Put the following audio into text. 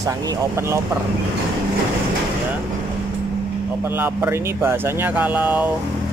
Sangi open louver ya. Open louver ini bahasanya kalau